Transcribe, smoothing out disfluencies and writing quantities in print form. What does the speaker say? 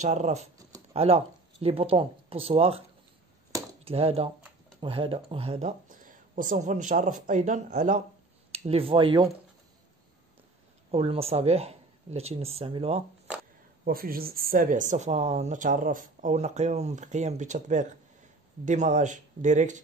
نتعرف على les boutons poussoirs مثل هذا وهذا وهذا، وسوف نتعرف أيضا على les voyants أو المصابيح التي نستعملها. وفي الجزء السابع سوف نتعرف أو نقوم بقيام بتطبيق démarrage direct.